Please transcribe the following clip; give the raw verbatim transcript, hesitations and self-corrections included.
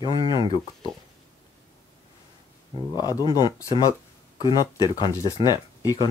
よん四玉と。うわ、どんどん狭くなってる感じですね。いい感じ。